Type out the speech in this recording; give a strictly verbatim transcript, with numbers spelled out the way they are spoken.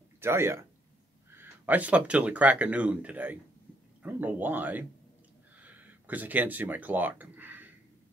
Tell ya, I slept till the crack of noon today. I don't know why. Because I can't see my clock.